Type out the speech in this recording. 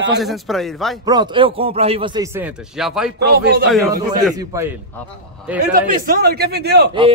Fan 600 pra ele, vai. Pronto, eu compro a Riva 600. Já vai providenciando um Rzinho pra ele. Ele tá pensando, ele quer vender, ó.